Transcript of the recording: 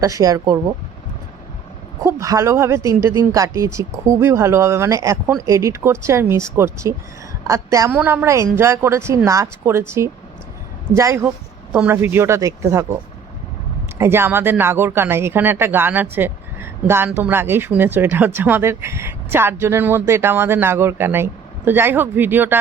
Share করব। খুব ভালোভাবে 3টে দিন কাটিয়েছি, খুবই ভালোভাবে, মানে এখন এডিট করছি আর মিস করছি। আর তেমন আমরা এনজয় করেছি, নাচ করেছি। যাই হোক, তোমরা ভিডিওটা দেখতে থাকো। এই যে আমাদের নাগর কানাই, এখানে একটা গান আছে, গান তোমরা আগেই শুনেছো। এটা হচ্ছে আমাদের চারজনের মধ্যে, এটা আমাদের নাগর কানাই। তো যাই হোক, ভিডিওটা।